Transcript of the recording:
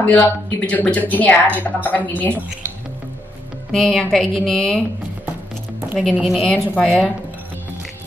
Ambil dibejek-bejek gini ya, ditekan-tekan gini. Nih yang kayak gini, kita gini-giniin supaya.